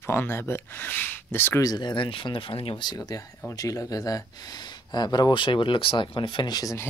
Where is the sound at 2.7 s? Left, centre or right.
Left.